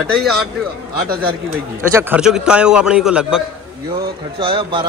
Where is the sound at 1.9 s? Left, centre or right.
Centre.